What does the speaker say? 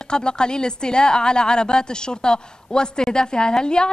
قبل قليل استيلاء على عربات الشرطة واستهدافها، هل يعني